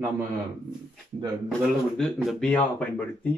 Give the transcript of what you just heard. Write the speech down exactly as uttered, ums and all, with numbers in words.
நம்ம இந்த முதல்ல வந்து இந்த பியாவை பயன்படுத்தி.